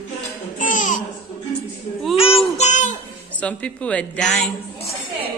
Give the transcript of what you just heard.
Ooh, some people were dying.